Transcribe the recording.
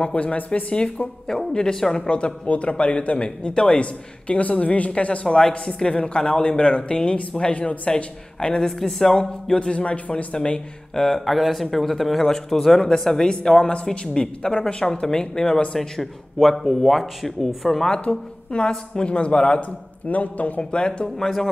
Coisa mais específica, eu direciono para outro aparelho também. Então é isso. Quem gostou do vídeo, não esquece de deixar seu like, se inscrever no canal. Lembrando, tem links pro Redmi Note 7 aí na descrição e outros smartphones também. A galera sempre pergunta também o relógio que eu estou usando. Dessa vez é o Amazfit Bip. Dá para baixar um também, lembra bastante o Apple Watch, o formato, mas muito mais barato, não tão completo, mas é um